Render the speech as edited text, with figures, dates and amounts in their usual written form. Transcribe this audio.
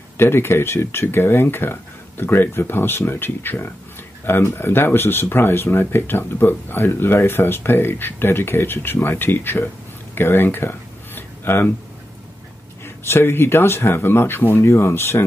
Dedicated to Goenka, the great Vipassana teacher. And that was a surprise when I picked up the book, the very first page, dedicated to my teacher, Goenka. So he does have a much more nuanced sense.